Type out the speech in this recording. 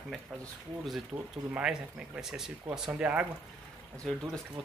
Como é que faz os furos e tudo mais, né? Como é que vai ser a circulação de água. As verduras que eu vou